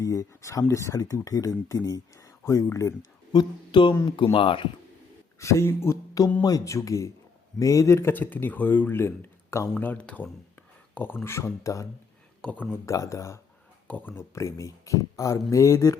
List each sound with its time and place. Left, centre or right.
0.0 s speech: left
3.3 s speech: left
4.2 s speech: left
5.4 s speech: left
6.4 s speech: left
9.7 s speech: left
12.4 s speech: centre
12.7 s speech: left
13.8 s speech: centre
14.3 s speech: left